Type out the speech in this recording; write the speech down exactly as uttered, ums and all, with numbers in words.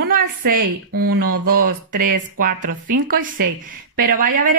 uno al seis, uno, dos, tres, cuatro, cinco y seis. Pero vaya a ver.